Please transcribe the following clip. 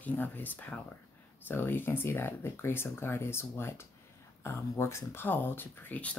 Of his power. So you can see that the grace of God is what works in Paul to preach the